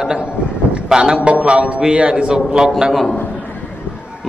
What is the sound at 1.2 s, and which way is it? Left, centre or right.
A man's voice, right.